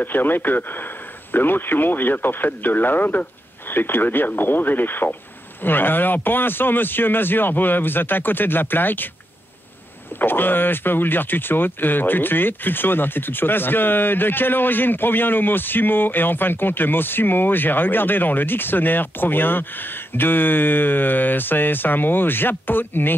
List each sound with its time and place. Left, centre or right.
0.0 s speech: left
10.1 s speech: left